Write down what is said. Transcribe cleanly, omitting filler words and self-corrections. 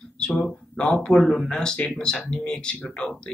So లోపల ఉన్న statements అన్నీ ఎగ్జిక్యూట్ అవుతాయి.